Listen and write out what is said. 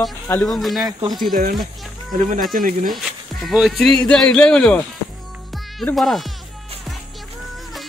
അലുവം പിന്നെ കുറച്ച് ഇതാ അലുവന്റെ അച്ഛൻ നിൽക്കുന്നത്. അപ്പോൾ ഇച്ചിരി ഇത് ഇല്ലല്ലോ, എന്നിട്ട് പറ.